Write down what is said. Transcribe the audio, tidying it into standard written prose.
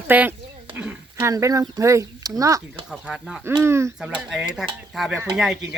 แตง หั่นเป็นบาง เฮ้ย เนาะ กินกับข้าวผัดเนาะ สำหรับไอ้ถ้าแบบผู้ใหญ่กิน